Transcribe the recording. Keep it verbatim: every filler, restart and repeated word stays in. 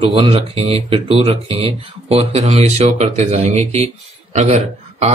One रखेंगे, फिर to रखेंगे और फिर हम ये शो करते जाएंगे कि अगर।